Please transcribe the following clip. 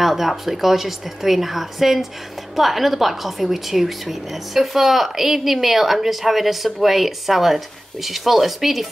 They're absolutely gorgeous. They're 3.5 cents. Another black coffee with 2 sweeteners. So for evening meal, I'm just having a Subway salad, which is full of speedy.